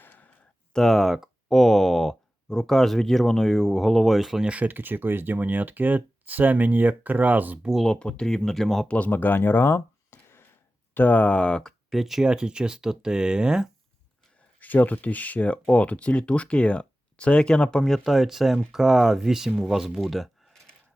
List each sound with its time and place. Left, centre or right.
0.0 s a sound: left
0.7 s speech: centre
4.4 s speech: right
4.7 s speech: right
7.9 s speech: left; by 8.9 s centre
9.0 s speech: left
10.9 s speech: left
11.2 s speech: left
11.9 s speech: centre
12.2 s speech: right
14.6 s speech: left; by 17.9 s centre
17.9 s speech: centre